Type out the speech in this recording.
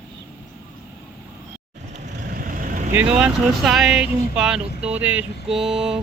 Okey kawan, selesai jumpa doktor dia, syukur.